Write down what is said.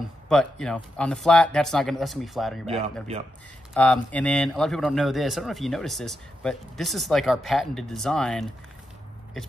But you know, on the flat, that's gonna be flat on your back. Yeah. And then a lot of people don't know this. I don't know if you noticed this, but this is like our patented design. It's